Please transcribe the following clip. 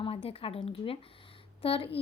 मध्ये काढून घेऊया. तर.